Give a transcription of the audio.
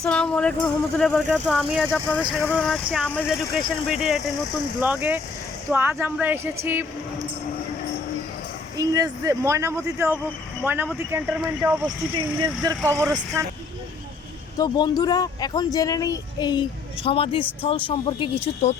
আসসালামু আলাইকুম রহমতুল্লাহ বরকাত। আমি আজ আপনাদের স্বাগত জানাচ্ছি আমেজ এডুকেশন বিডির একটি নতুন ব্লগে। তো আজ আমরা এসেছি ইংরেজদের ময়নামতি ক্যান্টনমেন্টে অবস্থিত ইংরেজদের কবরস্থান। তো বন্ধুরা, এখন জেনে নিই এই সমাধিস্থল সম্পর্কে কিছু তথ্য।